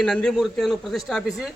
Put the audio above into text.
ನಂದಿ ಮೂರ್ತಿಯನ್ನು ಪ್ರತಿಷ್ಠಾಪಿಸಿ.